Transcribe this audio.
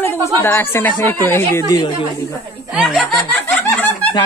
দাঁড়া, এক সেকেন্ড, এক সেকেন্ড, একটু, এই দিয়ে, দিয়ে, দিয়ে, দিয়ে।